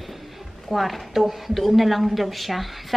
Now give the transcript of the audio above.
Kwarto. Doon na lang daw siya.